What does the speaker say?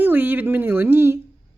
Її відмінили. Ні.